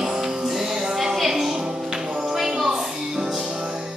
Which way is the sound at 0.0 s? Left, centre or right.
Centre.